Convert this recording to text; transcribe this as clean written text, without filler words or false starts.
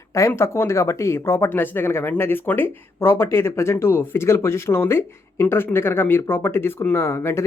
Time తక్కువ ఉంది కాబట్టి ప్రాపర్టీ నచ్చితే కనుక వెంటనే తీసుకోండి. ప్రాపర్టీ అయితే ప్రజెంట్ ఫిజికల్ పొజిషన్లో ఉంది. ఇంట్రెస్ట్ ఉంటే కనుక మీరు ప్రాపర్టీ తీసుకున్న వెంటనే.